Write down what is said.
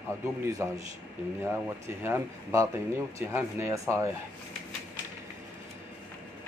À double usage، يعني هو اتهام باطني واتهام هنايا صريح.